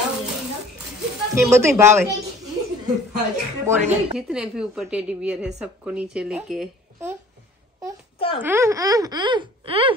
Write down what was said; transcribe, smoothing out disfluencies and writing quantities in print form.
એ બધું ભાવે. जितने भी ऊपर टेडी बियर है, सबको नीचे लेके।